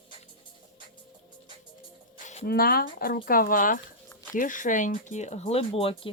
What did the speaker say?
На рукавах кишеньки глибокі.